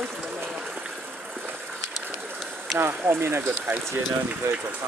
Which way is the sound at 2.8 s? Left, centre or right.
Right.